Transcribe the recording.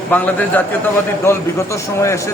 বাংলাদেশ জাতীয়তাবাদী দল বিগত সময়ে এসে।